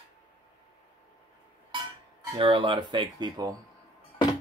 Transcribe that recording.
There are a lot of fake people.